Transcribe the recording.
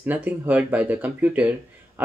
Nothing heard by the computer.